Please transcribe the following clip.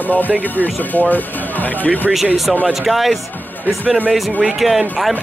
Thank you for your support. Thank you. We appreciate you so much. Guys, this has been an amazing weekend. I'm